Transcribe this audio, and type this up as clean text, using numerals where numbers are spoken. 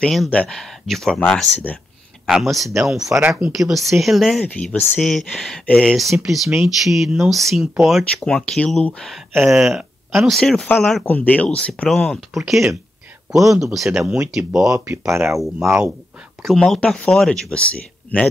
Defenda de forma ácida. A mansidão fará com que você releve, você simplesmente não se importe com aquilo, a não ser falar com Deus e pronto. Por quê? Quando você dá muito ibope para o mal, porque o mal está fora de você, né?